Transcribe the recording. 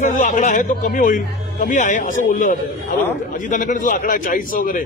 जो आकडा आहे तो कमी होईल, कमी आहे असं बोललं जातं. अजितदादांकडे जो आकडा आहे 40 वगैरे.